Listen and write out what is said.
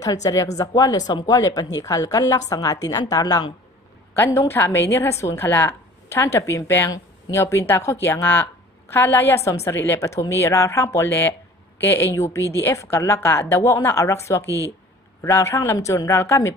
Thalcarek 992 khal kan laksak ngah tin an tarlang. Kan dungthlah May ni 10 sun khalah Ṭhantapin peng Ngiopinta khua kiangah Khalaya 73 ih ralhrang pawl le KNU PDF karlak ah do awknak a rak suak ih ralhrang lam cun ralkap